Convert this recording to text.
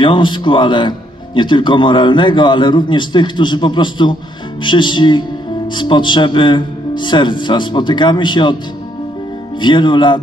Związku, ale nie tylko moralnego, ale również tych, którzy po prostu przyszli z potrzeby serca. Spotykamy się od wielu lat.